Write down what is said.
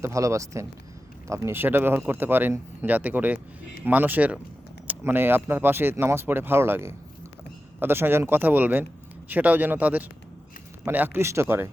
ভালোবাসতেন, আপনি সেটা ব্যবহার করতে পারেন, যাতে করে মানুষের মানে আপনার পাশে নামাজ পড়ে ভালো লাগে। তাদের সঙ্গে যখন কথা বলবেন সেটাও যেন তাদের মানে আকৃষ্ট করে।